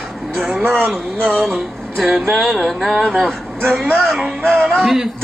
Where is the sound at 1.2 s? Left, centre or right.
Centre.